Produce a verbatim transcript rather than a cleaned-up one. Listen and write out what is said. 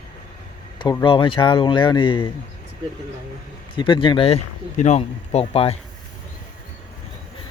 ทดลองให้ช้าลงแล้วนี่ สิเป็นจังได ที่เป็นจังไดพี่น้องปองปาย